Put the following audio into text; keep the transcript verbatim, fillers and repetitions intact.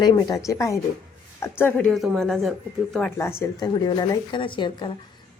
मिठाचे फायदे. आजचा व्हिडिओ तुम्हाला जर उपयुक्त वाटला असेल तर व्हिडिओला लाईक करा, शेअर करा.